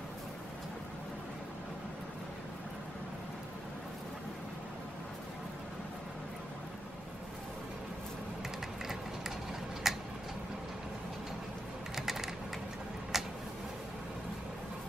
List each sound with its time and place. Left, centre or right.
9.8 s tick-tock: centre
11.9 s typewriter: centre
13.1 s a sound: centre